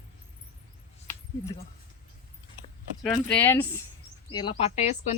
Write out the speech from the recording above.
ఇదిగో చూడండి ఫ్రెండ్స్, ఇలా పట్ట వేసుకొని.